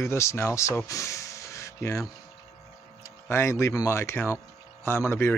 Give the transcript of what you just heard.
Do this now, so yeah. I ain't leaving my account. I'm gonna be